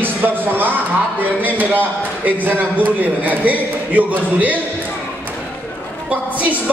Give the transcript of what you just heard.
20 वर्षमा हात हेर्ने मेरा एकजना गुरुले भनेका थिए, यो गजुरेल 25।